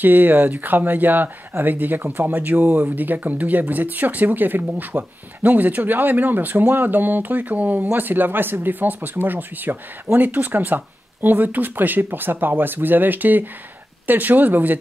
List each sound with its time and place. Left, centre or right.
0.0 s speech: right